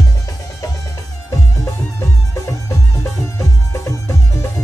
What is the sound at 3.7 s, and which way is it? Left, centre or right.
Music, left.